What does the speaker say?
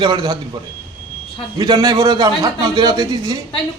7 দিন পরে মিটার নাই পরে আমি 7 মাস ধরে দিয়েছি। তাই।